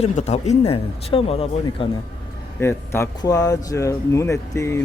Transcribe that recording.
이름도 다 있네. 처음 하다 보니까네. 예, 다쿠아즈, 눈에 띈.